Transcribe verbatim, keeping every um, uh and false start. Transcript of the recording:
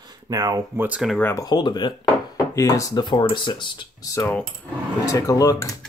Now, what's gonna grab a hold of it is the forward assist. So if we take a look,